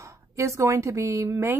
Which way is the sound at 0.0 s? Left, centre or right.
Right.